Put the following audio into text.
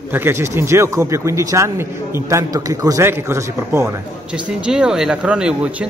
Perché Cestingeo compie 15 anni, intanto che cos'è, che cosa si propone? Cestingeo è l'acronimo di